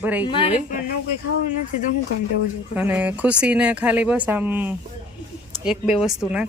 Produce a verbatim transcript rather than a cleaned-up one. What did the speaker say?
ભરાઈ ગયું હોય. પણ નવું કઈ ખાવું નથી તો હું કામ જવું જોઈએ? અને ખુશીને ખાલી બસ આમ એક બે વસ્તુ ના.